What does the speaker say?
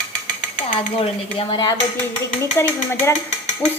આ ગોળ નીકળી અમારે. આ બધી નીકળી પણ જરાક.